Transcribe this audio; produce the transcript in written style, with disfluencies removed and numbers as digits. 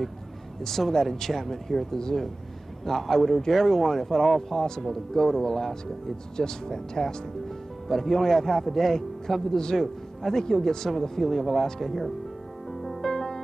And some of that enchantment here at the zoo. Now, I would urge everyone, if at all possible, to go to Alaska. It's just fantastic. But if you only have half a day, come to the zoo. I think you'll get some of the feeling of Alaska here.